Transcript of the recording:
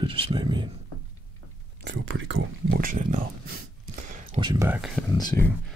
It just made me feel pretty cool watching it now, watching back and seeing.